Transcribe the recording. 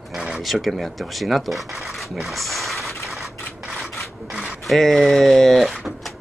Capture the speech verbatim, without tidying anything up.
えー、一生懸命やってほしいなと思います。えー。